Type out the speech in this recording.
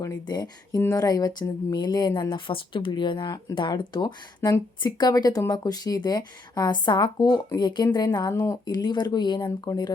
250 ಜನದ ಮೇಲೆ ನನ್ನ ಫಸ್ಟ್ ವಿಡಿಯೋನ ದಾಟ್ತು. ನಂಗೆ ಸಿಕ್ಕಾಪಟ್ಟೆ ತುಂಬ ಖುಷಿ ಇದೆ. ಸಾಕು, ಏಕೆಂದರೆ ನಾನು ಇಲ್ಲಿವರೆಗೂ ಏನು ಅಂದ್ಕೊಂಡಿರೋ.